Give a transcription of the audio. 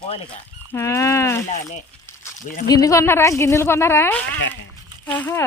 గిన్నె కొన్నారా? గిన్నెలు కొన్నారా? ఆహా.